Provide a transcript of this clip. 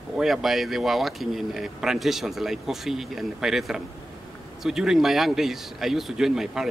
Whereby they were working in plantations like coffee and pyrethrum. So during my young days, I used to join my parents.